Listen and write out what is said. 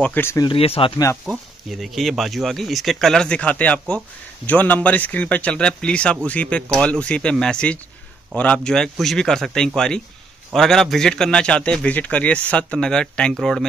Pockets मिल रही है साथ में आपको। ये देखिए ये बाजू आ गई। इसके कलर्स दिखाते हैं आपको। जो नंबर स्क्रीन पर चल रहा है प्लीज़ आप उसी पे कॉल, उसी पे मैसेज और आप जो है कुछ भी कर सकते हैं इंक्वायरी। और अगर आप विजिट करना चाहते हैं विजिट करिए सतनगर टैंक रोड में।